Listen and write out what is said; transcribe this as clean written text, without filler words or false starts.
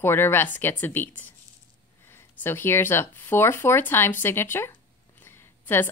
Quarter rest gets a beat. So here's a 4/4 time signature. It says